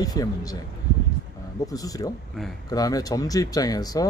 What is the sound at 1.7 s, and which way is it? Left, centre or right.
Speech, centre.